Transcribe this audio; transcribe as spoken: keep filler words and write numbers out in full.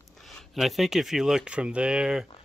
And I think if you looked from there